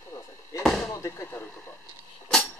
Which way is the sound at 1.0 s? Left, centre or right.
Left.